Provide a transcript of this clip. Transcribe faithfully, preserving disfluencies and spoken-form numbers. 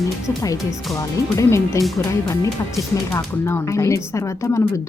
Minutes fry చేసుకోవాలి. ఇప్పుడే మెంతం కూర ఇవన్నీ పచ్చి స్మెల్ రాకుండా ఉంటాయి. మినిట్స్ తర్వాత మనం.